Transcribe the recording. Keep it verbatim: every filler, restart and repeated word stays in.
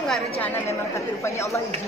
Nggak rencana memang, tapi rupanya Allah izin.